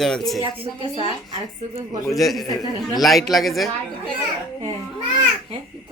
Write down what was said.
ওই যে লাইট লাগে যে। হ্যাঁ।